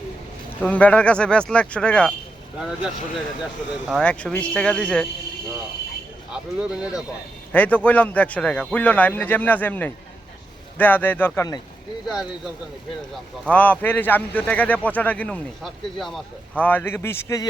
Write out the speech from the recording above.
তুমি বেটার কাছে বেচলা 100 টাকা? না, 150 টাকা, 150 টাকা। হ্যাঁ, 120 টাকা দিছে। হ্যাঁ, আপনি লইবেন এটা কন। এই তো কইলাম তো 100 টাকা। কইলো না, এমনি যেমনি আছে এমনি দেয়া দেয়, দরকার নেই। কি দরকার নেই, ফেরে দাম। হ্যাঁ, ফের এসে আমি তো টাকা দিয়ে পচাটা কিনুম নি। 7 কেজি আম আছে। হ্যাঁ, এদিকে 20 কেজি।